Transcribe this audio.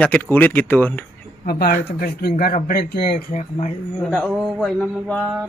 Penyakit kulit gitu. Baru terus nggara break ya kemarin. Udah, oh, ini.